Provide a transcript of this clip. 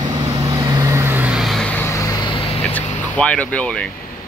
It's quite a building.